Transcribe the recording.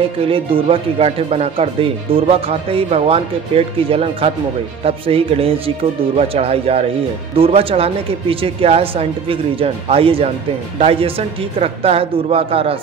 के लिए दूर्वा की गांठें बनाकर दी। दूर्वा खाते ही भगवान के पेट की जलन खत्म हो गई। तब से ही गणेश जी को दूर्वा चढ़ाई जा रही है। दूर्वा चढ़ाने के पीछे क्या है साइंटिफिक रीजन, आइए जानते हैं। डाइजेशन ठीक रखता है दूर्वा का रस।